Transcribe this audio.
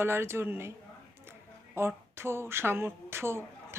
চলার জন্যে অর্থ সামর্থ্য।